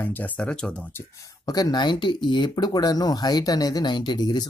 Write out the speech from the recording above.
చేస్తారో చూద్దాం వచ్చి. ఓకే, 90 ఎప్పుడు కూడాను హైట్ అనేది 90 డిగ్రీస్.